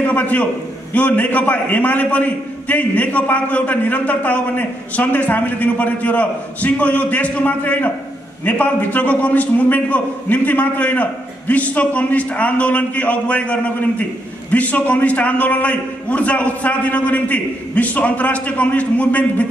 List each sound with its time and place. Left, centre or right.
0.0 s a man's voice: left